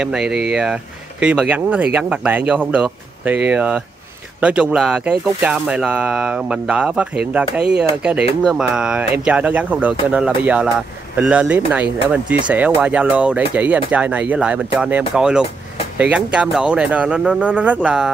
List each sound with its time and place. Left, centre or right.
0.0 s speech: centre